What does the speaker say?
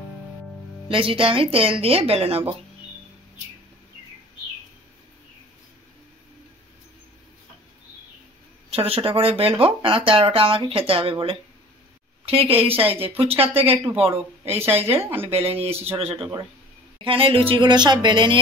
লেচিটা আমি তেল দিয়ে বেলে নেব। ছোট ছোট করে বেলবো, কেন 13টা আমাকে খেতে হবে বলে। ঠিক এই সাইজে, ফুচকার থেকে একটু বড় এই সাইজে আমি বেলে নিয়েছি ছোট ছোট করে। এখানে লুচিগুলো সব বেলে নিয়ে।